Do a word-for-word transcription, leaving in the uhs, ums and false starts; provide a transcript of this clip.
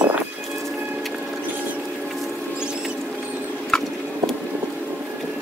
(no speech)